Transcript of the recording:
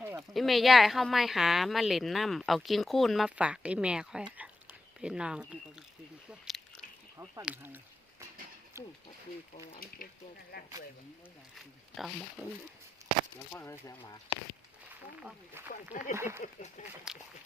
อีแม่ยายเข้ามาหามาเล่นน้ำเอากิ้งคูนมาฝากอีแม่ค่อย พี่น้อง เขาสั่งให้ ตองมาหุ้ง เสียงคนหรือเสียงหมา